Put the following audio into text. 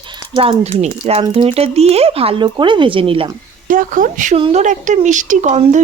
রাঁধুনিটা দিয়ে ভালো করে ভেজে নিলাম। যখন সুন্দর একটা মিষ্টি গন্ধ।